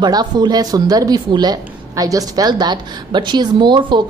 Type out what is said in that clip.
बड़ा फूल है, सुंदर भी फूल है। I just felt that, but she is more focused.